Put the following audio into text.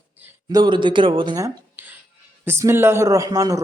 இந்த ஒரு திக்ரை ஓதுங்க. பிஸ்மில்லாஹிர் ரஹ்மான்.